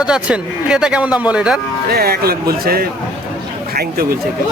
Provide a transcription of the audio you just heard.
চাচ্ছেন, ক্রেতা কেমন দাম বলে এটার? 1 লাখ বলছে, ভাঙতে বলছে।